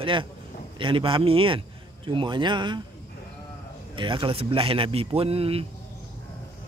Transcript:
Dia yang dipahami kan. Cumanya ya, kalau sebelah Nabi pun.